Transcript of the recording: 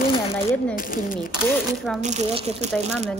Na jednym filmiku. Już Wam mówię, jakie tutaj mamy.